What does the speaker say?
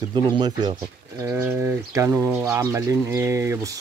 تديله المية فيها يا فاطمة؟ كانوا عمالين إيه يبصوا.